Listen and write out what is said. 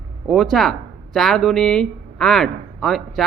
ઓછા 4 દૂની 8.